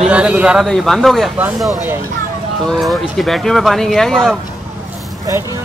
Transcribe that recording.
में से गुजारा तो ये बंद हो गया? बंद हो गया ये। तो इसकी बैटरी में पानी गया या? बैटरी।